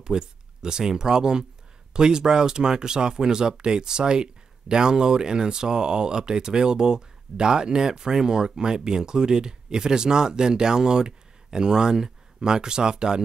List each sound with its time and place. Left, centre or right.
0.0 s speech: centre